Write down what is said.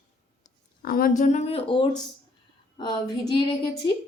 আমার জন্য আমি ওটস ভিজিয়ে রেখেছি।